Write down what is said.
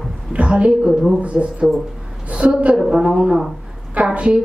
ढलेको रुख जस्तो सोतर बनाउन काठी।